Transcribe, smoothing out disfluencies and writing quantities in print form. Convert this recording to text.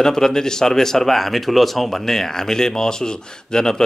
जनप्रतिनिधि सर्वेसर्वा हामी ठुलो छौँ भन्ने हामीले महसुस।